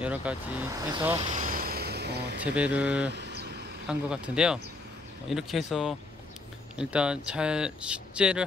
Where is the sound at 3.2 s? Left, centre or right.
Right.